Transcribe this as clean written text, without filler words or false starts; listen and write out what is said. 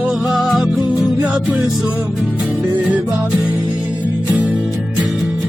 ဟာခုမြတွေ့ဆုံနေပါမည်။